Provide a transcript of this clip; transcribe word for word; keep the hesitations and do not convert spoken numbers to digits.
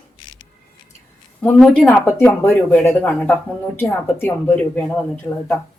മുന്നൂറ്റി നാൽപ്പത്തി ഒമ്പത് രൂപയുടേത് കാണാം കേട്ടോ. മുന്നൂറ്റി നാൽപ്പത്തി ഒമ്പത് രൂപയാണ് വന്നിട്ടുള്ളത് കേട്ടോ.